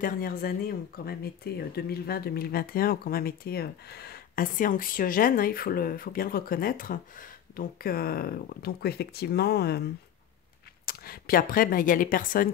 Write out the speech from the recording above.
Dernières années ont quand même été, 2020-2021 ont quand même été assez anxiogènes, hein, il faut bien le reconnaître. Donc effectivement, puis après, ben, il y a les personnes